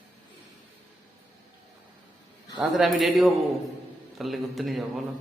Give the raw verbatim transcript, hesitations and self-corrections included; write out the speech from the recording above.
তাড়াতাড়ি আমি রেডি হবো, তাহলে ঘুরতে নিয়ে যাবো, বলো।